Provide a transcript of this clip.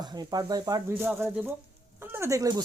আমি part by part video আকারে দেবো, আপনারা দেখলেই।